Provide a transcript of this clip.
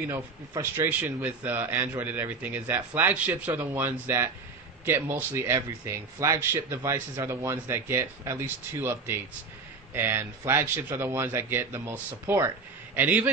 frustration with Android and everything is that flagships are the ones that get mostly everything. Flagship devices are the ones that get at least 2 updates, and flagships are the ones that get the most support. And even